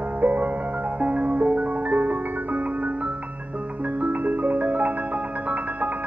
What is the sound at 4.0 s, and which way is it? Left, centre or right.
Music, right.